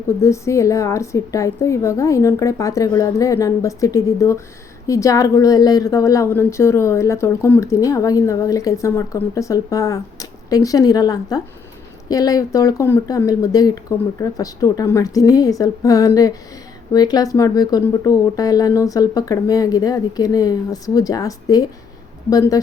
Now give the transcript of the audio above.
ಕುದಿಸಿ ಎಲ್ಲ ಆರಿಸಿಟ್ಟಾಯಿತು. ಇವಾಗ ಇನ್ನೊಂದು ಕಡೆ ಪಾತ್ರೆಗಳು, ಅಂದರೆ ನಾನು ಬಸ್ತಿಟ್ಟಿದ್ದಿದ್ದು ಈ ಜಾರ್ಗಳು ಎಲ್ಲ ಇರ್ತಾವಲ್ಲ, ಅವನ್ನೊಂಚೂರು ಎಲ್ಲ ತೊಳ್ಕೊಂಬಿಡ್ತೀನಿ. ಅವಾಗಿಂದ ಅವಾಗಲೇ ಕೆಲಸ ಮಾಡ್ಕೊಂಬಿಟ್ಟು ಸ್ವಲ್ಪ ಟೆನ್ಷನ್ ಇರೋಲ್ಲ ಅಂತ ಎಲ್ಲ ಇವಾಗ ತೊಳ್ಕೊಂಬಿಟ್ಟು ಆಮೇಲೆ ಮುದ್ದೆಗೆ ಇಟ್ಕೊಂಬಿಟ್ರೆ ಫಸ್ಟು ಊಟ ಮಾಡ್ತೀನಿ. ಸ್ವಲ್ಪ ಅಂದರೆ ವೆಯ್ಟ್ ಲಾಸ್ ಮಾಡಬೇಕು ಅಂದ್ಬಿಟ್ಟು ಊಟ ಎಲ್ಲನೂ ಸ್ವಲ್ಪ ಕಡಿಮೆ ಆಗಿದೆ, ಅದಕ್ಕೇ ಹಸಿವು ಜಾಸ್ತಿ ಬಂದ.